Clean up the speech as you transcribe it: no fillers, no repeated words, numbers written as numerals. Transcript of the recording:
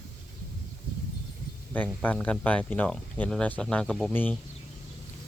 แบ่งปันกันไปพี่น้อง เฮ็ดแนวใดซะ นางก็บ่มี